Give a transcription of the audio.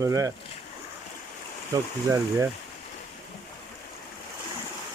Böyle çok güzel bir yer.